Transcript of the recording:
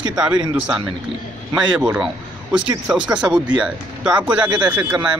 ताबीर हिंदुस्तान में निकली, मैं ये बोल रहा हूँ, उसका सबूत दिया है। तो आपको जाके तहक़ीक़ करना है।